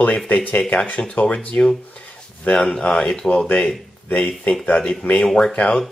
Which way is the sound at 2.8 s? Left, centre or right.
Left.